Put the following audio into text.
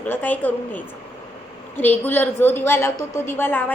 सगळं काही करून घ्यायचं. रेग्युलर जो दिवा लावतो तो दिवा लावा.